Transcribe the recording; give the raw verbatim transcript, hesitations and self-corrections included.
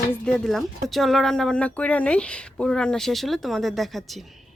দিয়ে দিলাম। তো চলো রান্না বান্না করে নেই, পুরো রান্না শেষ হলে তোমাদের দেখাচ্ছি।